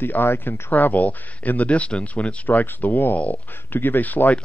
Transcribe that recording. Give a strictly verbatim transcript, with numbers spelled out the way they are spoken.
The eye can travel in the distance when it strikes the wall. To give a slight